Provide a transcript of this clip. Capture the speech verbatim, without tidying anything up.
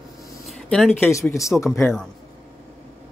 In any case, we can still compare them.